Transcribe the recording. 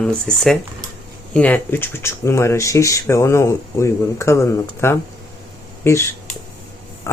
İse yine 3,5 numara şiş ve ona uygun kalınlıkta bir.